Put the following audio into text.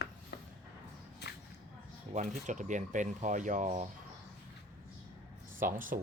วันที่จดทะเบียนเป็นพย.